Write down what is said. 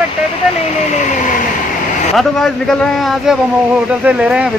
नहीं नहीं नहीं नहीं नहीं। हाँ तो गाइस निकल रहे हैं यहाँ से, अब हम होटल से ले रहे हैं।